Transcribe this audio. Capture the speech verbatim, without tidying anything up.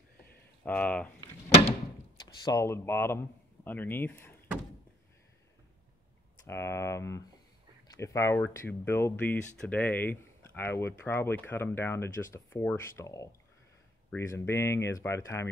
Uh, solid bottom underneath. Um, if I were to build these today, I would probably cut them down to just a four stall. Reason being is by the time